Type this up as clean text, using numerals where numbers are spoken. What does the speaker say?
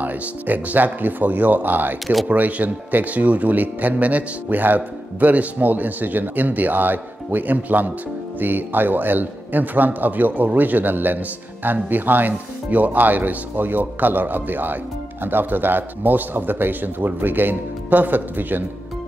Exactly for your eye. The operation takes usually 10 minutes. We have very small incision in the eye. We implant the IOL in front of your original lens and behind your iris or your color of the eye. And after that, most of the patient will regain perfect vision.